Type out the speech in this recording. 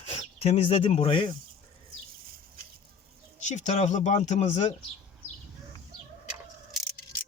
Temizledim burayı. Çift taraflı bantımızı.